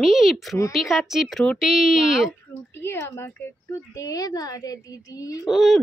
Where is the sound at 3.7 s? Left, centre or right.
Left.